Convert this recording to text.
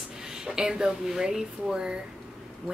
And they'll be ready for